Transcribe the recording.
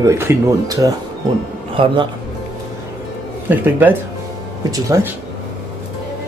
A bit of clean won't harm that. Nice big bed, which is nice.